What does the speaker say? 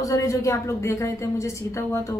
है जो कि आप लोग देख रहे थे मुझे सीता हुआ, तो।